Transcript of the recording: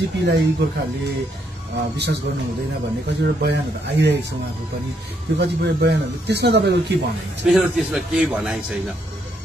बीजेपीलाई गोर्खाहरूले विश्वास गर्नु हुँदैन भन्ने कतिवटा बयानहरू आइरहेको छ उहाँको पनि, त्यो कतिपय बयानहरू, त्यसमा तपाईँको के भनाइ छ? मेरो त्यसमा केही भनाइ छैन।